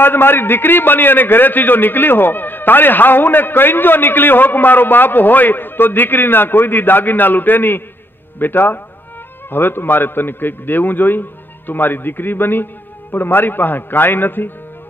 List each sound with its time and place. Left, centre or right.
0.0 s a man's voice: left